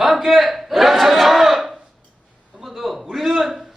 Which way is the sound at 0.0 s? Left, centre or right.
Centre.